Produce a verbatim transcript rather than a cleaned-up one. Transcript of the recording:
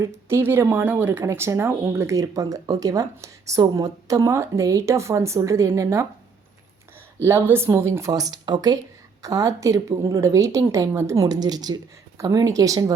தீவிரமான ஒரு கனெக்ஷனாக உங்களுக்கு இருப்பாங்க, ஓகேவா? ஸோ மொத்தமாக இந்த eight of wands சொல்கிறது என்னென்னா, love is moving fast, okay? காத்திருப்பு, உங்களோட வெயிட்டிங் டைம் வந்து முடிஞ்சிருச்சு. கம்யூனிகேஷன்.